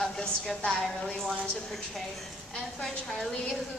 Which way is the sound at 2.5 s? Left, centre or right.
Centre.